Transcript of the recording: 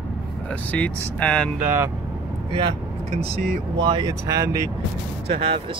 Seats, and yeah, you can see why it's handy to have a